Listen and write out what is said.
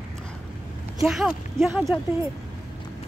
यहाँ जाते हैं।